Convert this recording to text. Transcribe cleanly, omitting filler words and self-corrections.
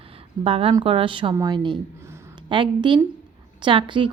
বাগান করার সময় নেই। একদিন চাকরি।